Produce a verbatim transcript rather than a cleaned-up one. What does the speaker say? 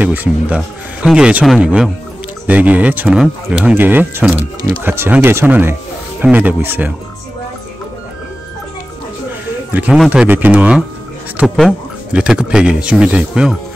되고 있습니다. 한 개에 천 원이고요. 네 개에 천 원, 그리고 한 개에 천 원, 같이 한 개에 천 원에 판매되고 있어요. 이렇게 형광 타입의 비누와 스토퍼, 그리고 데크팩이 준비되어 있고요.